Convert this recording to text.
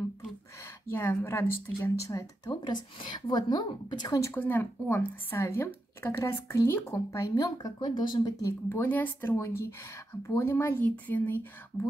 Я рада, что я начала этот образ. Вот, ну, потихонечку узнаем о Савве. И как раз к лику поймем, какой должен быть лик. Более строгий, более молитвенный,